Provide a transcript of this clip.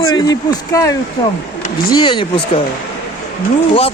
Не пускают там. Где не пускают? Ну,